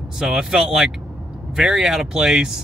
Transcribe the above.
So I felt like very out of place.